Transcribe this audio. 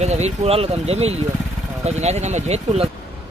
વીરપુર હાલો, તમે જમી લ્યો. પછી ત્યાંથી અમે જેતપુર.